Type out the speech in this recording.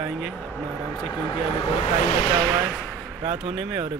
आएंगे अपना आराम से, क्योंकि अभी बहुत टाइम बचा हुआ है रात होने में। और।